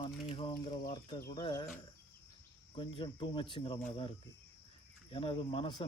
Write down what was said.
ஆன்மீகங்கிற வார்த்தை கூட கொஞ்சம் டூ மச்சுங்கிற மாதிரி தான் இருக்குது. ஏன்னா அது மனசை